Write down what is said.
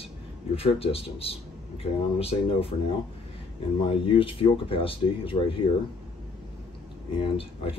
Your trip distance. Okay, I'm going to say no for now. And my used fuel capacity is right here. And I can